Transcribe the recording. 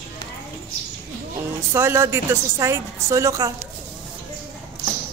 Oh, solo dito sa side. Solo ka.